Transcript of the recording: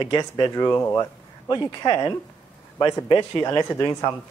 A guest bedroom or what? Well, you can, but it's a bed sheet unless you're doing some